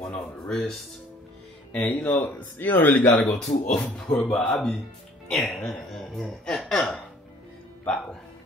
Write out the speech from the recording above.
One on the wrist. And you know, you don't really gotta go too overboard, but I be bow.